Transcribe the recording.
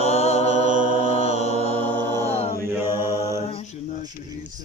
Отче наш,